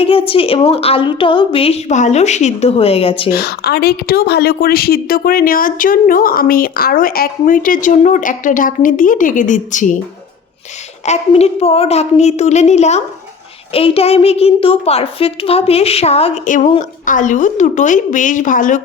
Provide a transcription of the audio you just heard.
গেছে এবং আলুটাও বেশ ভালো সিদ্ধ হয়ে গেছে। আর একটু ভালো করে সিদ্ধ করে নেওয়ার জন্য আমি আরও 1 মিনিটের জন্য একটা ঢাকনি দিয়ে ঢেকে দিচ্ছি। 1 মিনিট পর ঢাকনি তুলে নিলাম। এই টাইমে কিন্তু পারফেক্টভাবে শাক এবং আলু দুটোই বেশ ভালো।